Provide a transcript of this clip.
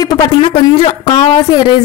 இப்போ பார்த்தீங்கன்னா கொஞ்சம் காவாசி எரேஸ்.